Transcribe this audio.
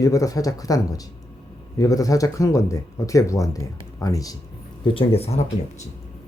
1보다 살짝 크다는 거지. 1보다 살짝 큰 건데 어떻게 무한대요? 아니지. 교점개수 하나뿐이 없지.